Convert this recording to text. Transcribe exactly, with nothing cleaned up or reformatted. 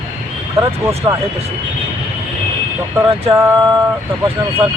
खरंच गोष्ट आहे तशी. डॉक्टरांच्या तपासण्यानुसार.